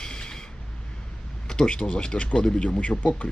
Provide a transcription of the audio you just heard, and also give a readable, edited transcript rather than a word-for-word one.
Ktoś to zaś te szkody bydzie musioł pokryć.